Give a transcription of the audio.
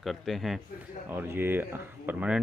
करते हैं और ये परमानेंट।